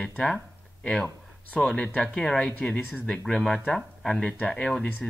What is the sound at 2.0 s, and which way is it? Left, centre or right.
Speech, centre.